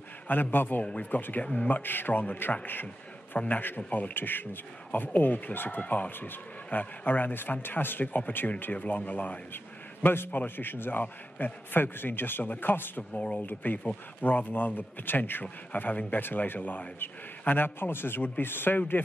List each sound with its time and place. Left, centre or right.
0.3 s speech: left
1.4 s speech: left
1.7 s a man's voice: left
10.0 s a man's voice: left
13.1 s speech: centre
13.5 s speech: left
15.8 s speech: left
16.2 s a man's voice: left